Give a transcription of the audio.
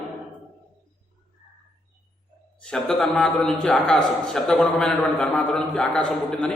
శబ్ద తన్మాత్ర నుంచి ఆకాశం, శబ్ద గుణకమైనటువంటి తన్మాత్ర నుంచి ఆకాశం పుట్టిందని.